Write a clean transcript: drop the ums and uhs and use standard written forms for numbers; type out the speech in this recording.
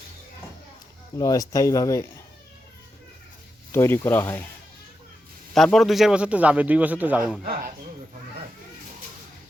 এগুলো অস্থায়ীভাবে তৈরি করা হয়। তারপরও 2-4 বছর তো যাবে, 2 বছর তো যাবে মনে হয়।